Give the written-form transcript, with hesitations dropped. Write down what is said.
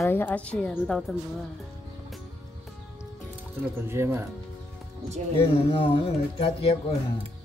Ở chị ăn tao tầm bữa. Cái là còn gì mà. Cái nó ta tiếc quá.